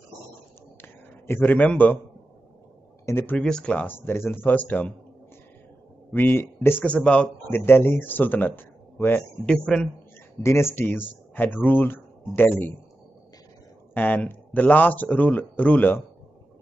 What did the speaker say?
If you remember, in the previous class, that is in first term, we discussed about the Delhi Sultanate, where different dynasties had ruled Delhi. And the last ruler,